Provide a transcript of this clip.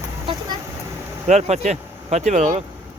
Pati ver. Ver pati. Pati ver oğlum.